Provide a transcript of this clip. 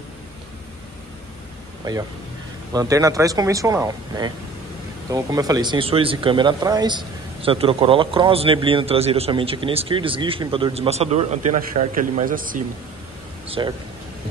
Aí, ó. Lanterna atrás convencional, né? Então, como eu falei, sensores e câmera atrás, assinatura Corolla Cross, neblina traseira somente aqui na esquerda, esguicho, limpador, desemaçador, antena Shark ali mais acima, certo?